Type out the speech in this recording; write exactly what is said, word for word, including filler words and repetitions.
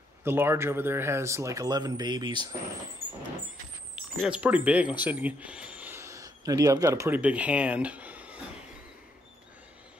The large over there has like eleven babies. Yeah, it's pretty big. Like I said, idea, I've got a pretty big hand.